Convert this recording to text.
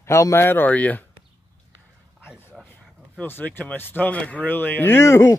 How mad are you? I feel sick to my stomach, really. You!